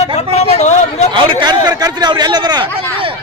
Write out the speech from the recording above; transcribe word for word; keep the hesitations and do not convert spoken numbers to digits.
ಅವ್ರು ಕರ್ಸರ್ ಕರ್ಸ್ರಿ, ಅವ್ರು ಎಲ್ಲದರ.